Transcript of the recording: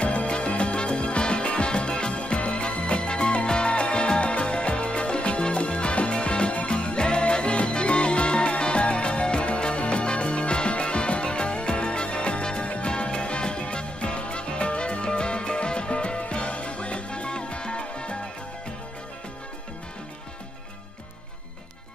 Let it be.